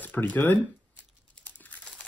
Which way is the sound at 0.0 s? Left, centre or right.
Left.